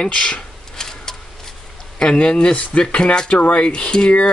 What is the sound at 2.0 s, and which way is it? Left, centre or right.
Speech, left.